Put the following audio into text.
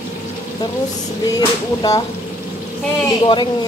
Terus udah digoreng.